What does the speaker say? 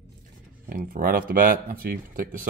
And right off the bat, after you take this